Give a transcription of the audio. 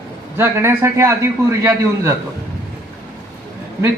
जगण्यासाठी अधिक ऊर्जा देऊन जातो. मी.